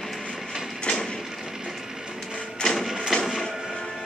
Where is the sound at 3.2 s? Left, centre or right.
Centre.